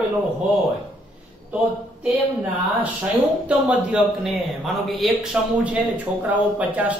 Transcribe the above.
હોય તો તેમના સંયુક્ત મધ્યકને, માનો કે એક સમૂહ છે, છોકરાઓ 50.